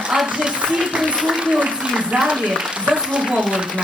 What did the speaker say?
Адже всі присутні у цій залі заслуговують на.